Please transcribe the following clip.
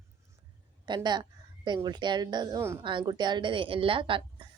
കണ്ട, പെൺകുട്ടികളുടേതും ആൺകുട്ടികളുടേതും എല്ലാ.